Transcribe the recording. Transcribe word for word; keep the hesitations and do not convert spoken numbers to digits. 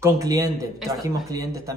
Con clientes, Esto- trajimos clientes también.